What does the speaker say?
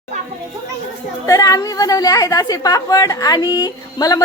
तर आम्ही बनवले आहेत असे पापड आणि मला.